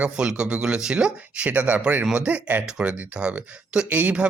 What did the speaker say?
ফুলকপিগুলো ছিল সেটা তারপর এর মধ্যে অ্যাড করে দিতে হবে। তো এইভাবে।